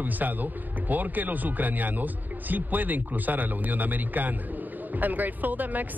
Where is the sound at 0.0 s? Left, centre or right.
Right.